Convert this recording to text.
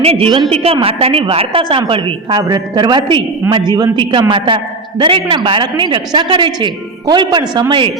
અને જીવંતિકા માતાની વાર્તા સાંભળવી. આ વ્રત કરવાથી માં જીવંતિકા માતા દરેકના બાળકની રક્ષા કરે છે. કોઈ પણ સમયે.